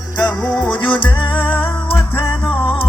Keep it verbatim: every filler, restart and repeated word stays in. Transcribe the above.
ก็หูอยู่เด้อว่าเธอนอ